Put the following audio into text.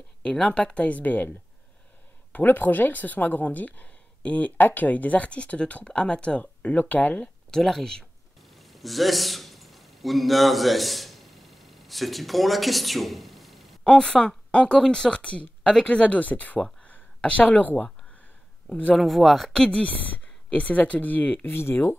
et l'Impact ASBL. Pour le projet, ils se sont agrandis et accueillent des artistes de troupes amateurs locales de la région. Zès ou nin zès, c'est-i pont la question. Enfin, encore une sortie, avec les ados cette fois, à Charleroi, où nous allons voir Kedis et ses ateliers vidéo.